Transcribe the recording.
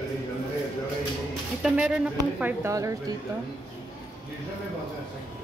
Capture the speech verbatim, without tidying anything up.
Ito, meron akong five dollars dito.